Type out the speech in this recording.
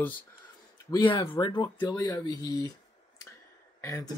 We have Red Rock Deli over here, and to